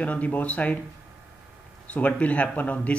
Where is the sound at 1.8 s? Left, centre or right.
Left.